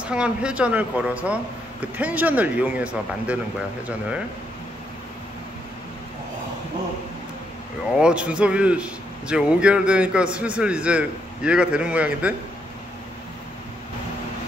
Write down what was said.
상한 회전을 걸어서 그 텐션을 이용해서 만드는 거야, 회전을. 준섭이 이제 5개월 되니까 슬슬 이제 이해가 되는 모양인데?